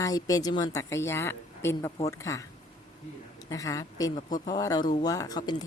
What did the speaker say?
เป็นจำนวนตรรกยะเป็นประพจน์ค่ะ นะคะ เป็นประพจน์เพราะว่าเรารู้ว่าเขาเป็น